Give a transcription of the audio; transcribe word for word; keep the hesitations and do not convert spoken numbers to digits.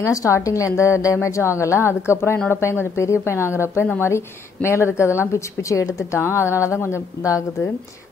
ஸ்டார்டிங்கில் எந்த டேமேஜும் ஆகலை. அதுக்கப்புறம் என்னோட பையன் கொஞ்சம் பெரிய பையன் ஆகுறப்ப இந்த மாதிரி மேலே இருக்கிறதெல்லாம் பிச்சு பிச்சு எடுத்துட்டான். அதனால தான் கொஞ்சம் இதாகுது.